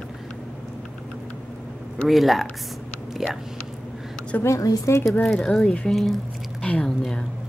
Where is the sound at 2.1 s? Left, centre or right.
Centre.